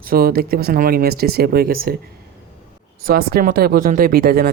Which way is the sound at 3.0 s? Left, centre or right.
Right.